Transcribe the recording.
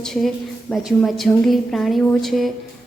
છે, બાજુમાં જંગલી પ્રાણીઓ છે.